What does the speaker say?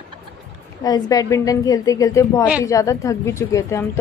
Guys badminton खेलते खेलते बहुत ही ज़्यादा थक भी चुके थे हम।